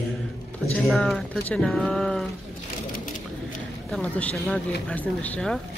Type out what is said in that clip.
ཐུགས་རྗེ་གནང་། ཐུགས་རྗེ་གནང་། ད་ང་ཚོ་ཞལ་ལག་གི་བར་གསེང་རེད་ཤག།